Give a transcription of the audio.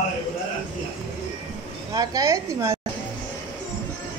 Haa ka'eetti maal?